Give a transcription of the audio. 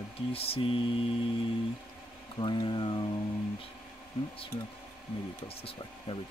DC ground. No, maybe it goes this way. There we go.